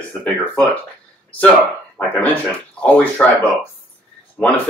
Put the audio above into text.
Is the bigger foot. So, like I mentioned, always try both. Want to